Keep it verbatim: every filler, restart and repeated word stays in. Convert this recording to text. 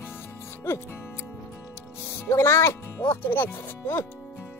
លក់វាមកអូជីមែនទេ។